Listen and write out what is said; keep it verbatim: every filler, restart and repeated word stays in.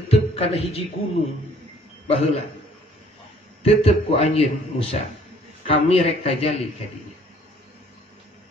Tetep kana hiji gunung baheula. Tetep ku anjeun Musa, kami rek tajalli ka dinya.